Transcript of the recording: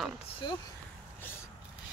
Все.